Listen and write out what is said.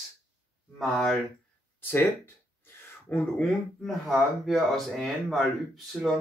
mal z. Und unten haben wir aus 1 mal y